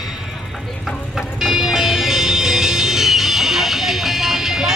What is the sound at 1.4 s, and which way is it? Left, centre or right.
Music, centre.